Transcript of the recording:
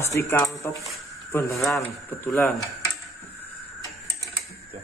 Pastikan untuk beneran betulan.